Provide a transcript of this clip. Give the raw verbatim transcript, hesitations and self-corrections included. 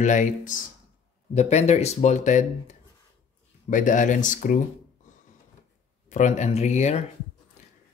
Lights. The fender is bolted by the Allen screw, front and rear.